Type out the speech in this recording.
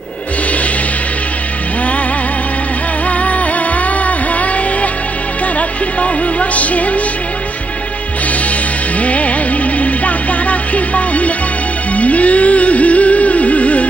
I gotta keep on rushing, and I gotta keep on moving.